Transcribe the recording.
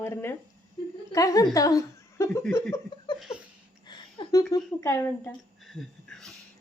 वरनं काय म्हणता हो? काय म्हणता?